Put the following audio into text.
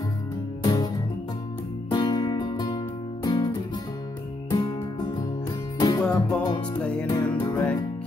We were bones playing in the rain.